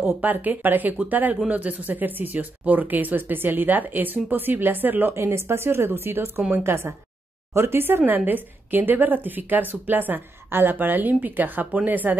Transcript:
O parque para ejecutar algunos de sus ejercicios, porque su especialidad es imposible hacerlo en espacios reducidos como en casa. Ortiz Hernández, quien debe ratificar su plaza a la paralímpica japonesa.